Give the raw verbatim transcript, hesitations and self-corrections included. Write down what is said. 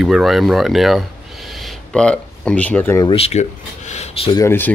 Where I am right now, but I'm just not gonna risk it. So the only thing